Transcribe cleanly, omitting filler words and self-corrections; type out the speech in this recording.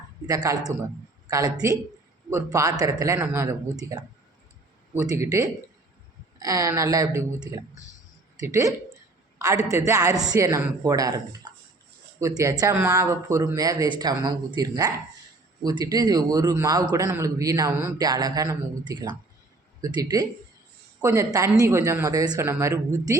இதை கலத்துங்க. கலத்தி ஒரு பாத்திரத்தில் நம்ம அதை ஊற்றிக்கலாம். ஊற்றிக்கிட்டு நல்லா இப்படி ஊற்றிக்கலாம். ஊற்றிட்டு அடுத்தது அரிசியை நம்ம போட ஆரம்பிக்கலாம். ஊற்றியாச்சா? மாவை பொறுமையாக வேஸ்ட்டாகாமல் ஊற்றிருங்க. ஊற்றிட்டு ஒரு மாவு கூட நம்மளுக்கு வீணாகாமல் இப்படி அழகாக நம்ம ஊற்றிக்கலாம். ஊற்றிட்டு கொஞ்சம் தண்ணி கொஞ்சம் முதவே சொன்ன மாதிரி ஊற்றி.